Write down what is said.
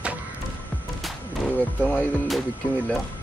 ഇത് വ്യക്തമായി ഇതിൽ ലഭിക്കുന്നില്ല.